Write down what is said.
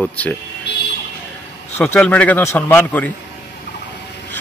হচ্ছে। সোশ্যাল মিডিয়াকে তো সম্মান করি।